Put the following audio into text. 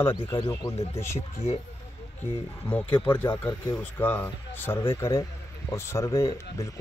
अधिकारियों को निर्देशित किए कि मौके पर जाकर के उसका सर्वे करें और सर्वे बिल्कुल।